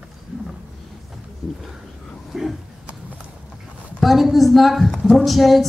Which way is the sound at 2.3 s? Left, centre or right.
Centre.